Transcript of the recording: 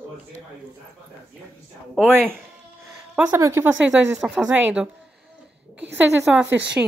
Oi. Posso saber o que vocês dois estão fazendo? O que vocês estão assistindo?